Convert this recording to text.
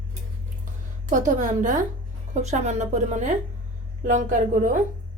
প্রথমে আমরা খুব সামান্য পরিমাণে লঙ্কার গুঁড়ো।